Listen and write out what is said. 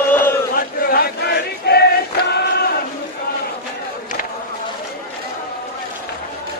फतह करके शाम।